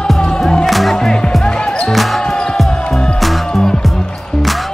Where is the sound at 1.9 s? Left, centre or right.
Centre.